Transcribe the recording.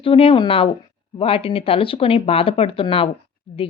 ఉన్నావు. వాటిని తలుచుకొని బాధపడుతున్నావు.